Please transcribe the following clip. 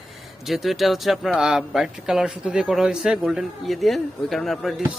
যেহেতু এটা হচ্ছে আপনার ব্রাইট কালার সুতো দিয়ে করা হয়েছে, গোল্ডেন ইয়ে দিয়ে, ওই কারণে আপনার।